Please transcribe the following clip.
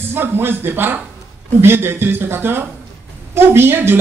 Moins des parents, ou bien des téléspectateurs, ou bien de